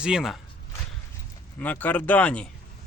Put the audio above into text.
Резина на кардані.